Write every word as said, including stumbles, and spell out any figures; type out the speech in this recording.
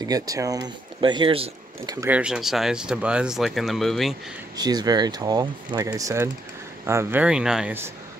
To get to him. But here's a comparison size to Buzz, like in the movie. She's very tall, like I said. Uh, very nice.